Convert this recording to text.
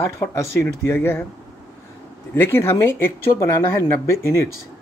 और 80 यूनिट दिया गया है, लेकिन हमें एक्चुअल बनाना है 90 यूनिट्स।